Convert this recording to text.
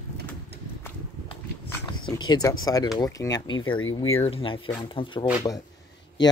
Some kids outside that are looking at me very weird, and I feel uncomfortable, but yeah.